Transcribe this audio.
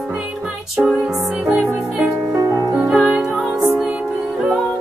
Made my choice, I live with it, but I don't sleep at all.